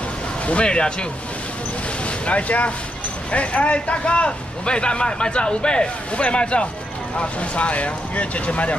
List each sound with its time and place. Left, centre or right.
0.5 s speech: left
2.0 s speech: left